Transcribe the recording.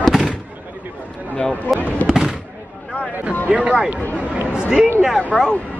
No. You're right. Sting that, bro.